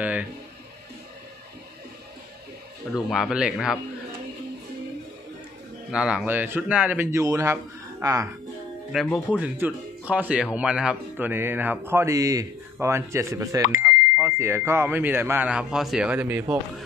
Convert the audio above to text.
ย กระดูกหมาเป็นเหล็กนะครับ หน้าหลังเลยชุดหน้าจะเป็น U นะครับ ในเมื่อพูดถึงจุดข้อเสียของมันนะครับ ตัวนี้นะครับ ข้อดีประมาณ 70% นะครับ ข้อเสียก็ไม่มีอะไรมากนะครับ ข้อเสียก็จะมีพวก